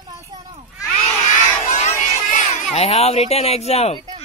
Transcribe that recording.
I have written exam.